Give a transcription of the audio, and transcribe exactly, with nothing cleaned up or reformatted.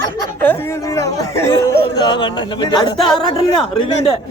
അടുത്ത ആറാട്ടനാ റിവ്യൂന്റെ.